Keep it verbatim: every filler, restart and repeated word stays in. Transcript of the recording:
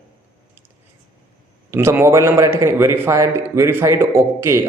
तुमचा mobile number या ठिकाणी verified verified okay.